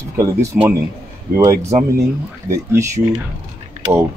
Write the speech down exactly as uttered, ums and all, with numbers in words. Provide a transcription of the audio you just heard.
Specifically this morning, we were examining the issue of